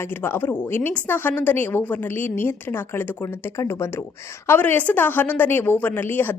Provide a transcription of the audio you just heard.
ಆಗಿರುವ ಅವರು ಇನ್ನಿಂಗ್ಸ್ನ 11ನೇ ಓವರ್ನಲ್ಲಿ ನಿಯಂತ್ರಣ ಕಳೆದುಕೊಂಡಂತೆ ಕಂಡುಬಂದರು. ಅವರು ಎಸೆದ 11ನೇ ಓವರ್ನಲ್ಲಿ.